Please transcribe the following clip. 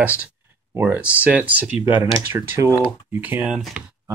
Where it sits. If you've got an extra tool, you can.